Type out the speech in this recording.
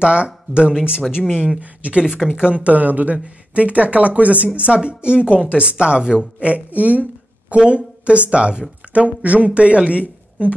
tá dando em cima de mim, de que ele fica me cantando, né? Tem que ter aquela coisa assim, sabe, incontestável. É incontestável. Então, juntei ali 1